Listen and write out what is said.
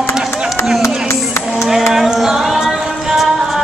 We stand on.